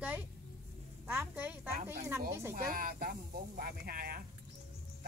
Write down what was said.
Ký. 8 kg, 8 kg với 5 kg xì trứng. 8 4 32 hả?